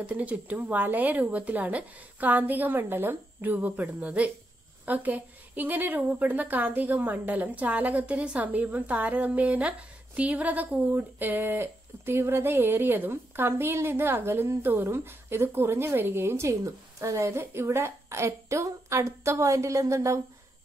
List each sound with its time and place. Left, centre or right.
0.0 s a woman's voice: centre; by 20.2 s right